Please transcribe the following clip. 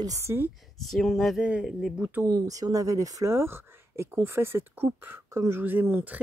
Celle-ci, si on avait les boutons, si on avait les fleurs et qu'on fait cette coupe comme je vous ai montré,